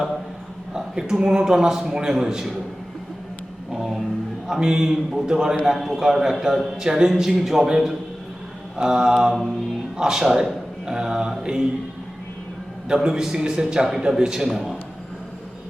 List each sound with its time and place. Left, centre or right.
0.7 s a man's voice: centre
3.7 s a sound: centre
4.4 s a man's voice: centre
5.6 s a man's voice: centre
9.2 s a man's voice: centre
12.9 s a man's voice: centre